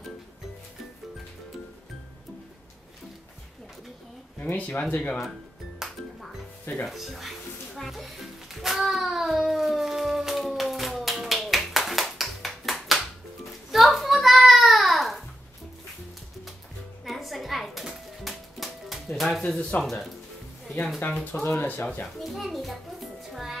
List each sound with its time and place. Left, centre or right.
4.6 s speech: left
5.8 s music: centre
13.7 s a sound: centre
17.0 s music: centre
19.8 s speech: centre
21.0 s speech: left
22.0 s music: centre